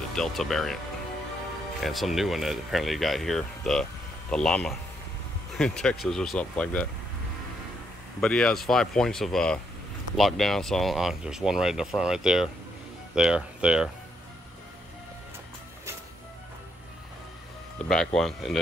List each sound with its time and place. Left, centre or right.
0.1 s speech: centre
1.8 s speech: centre
8.2 s speech: centre
17.7 s speech: centre